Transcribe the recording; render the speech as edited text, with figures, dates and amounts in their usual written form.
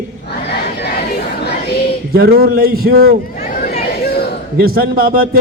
જરૂર લઈશું. વ્યસન બાબતે.